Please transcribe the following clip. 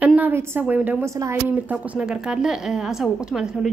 እና ቤተሰብ ወይም ደግሞ ስለ ሀይሚ የምታውቁት ነገር ካለ አሳውቁት ማለት ነው።